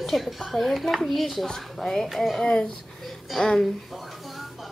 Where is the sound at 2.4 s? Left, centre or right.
Centre.